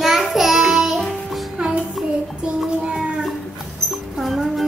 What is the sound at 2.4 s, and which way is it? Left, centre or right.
Child singing, centre.